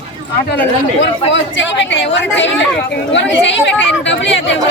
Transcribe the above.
చెయ్యి పెట్టే, ఊరికి చెయ్యి పెట్టే, నువ్వు డబ్బులు.